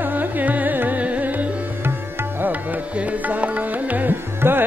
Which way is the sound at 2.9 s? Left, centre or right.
Right.